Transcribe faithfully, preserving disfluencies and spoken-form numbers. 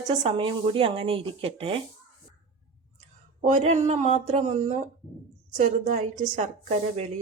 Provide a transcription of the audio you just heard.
കുറച്ച് സമയം കൂടി അങ്ങനെ ഇരിക്കട്ടെ. ഒരെണ്ണം മാത്രമൊന്ന് ചെറുതായിട്ട് ശർക്കര വെളി.